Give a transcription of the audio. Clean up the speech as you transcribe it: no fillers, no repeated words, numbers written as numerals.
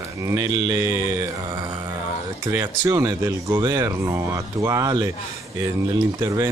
Nelle creazione del governo attuale e nell'intervento.